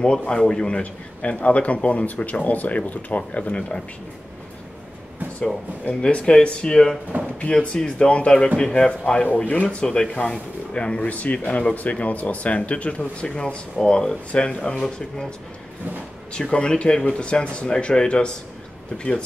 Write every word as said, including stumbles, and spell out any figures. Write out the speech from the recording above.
Remote I O unit and other components which are also able to talk Ethernet I P. So in this case here, the P L Cs don't directly have I O units, so they can't um, receive analog signals or send digital signals or send analog signals. To communicate with the sensors and actuators, the P L